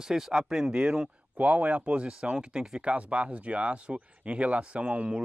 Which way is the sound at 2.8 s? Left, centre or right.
Right.